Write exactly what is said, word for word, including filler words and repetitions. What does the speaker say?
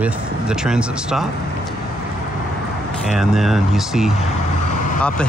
With the transit stop. And then you see up ahead.